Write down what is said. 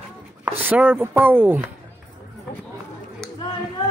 Serve Upaw.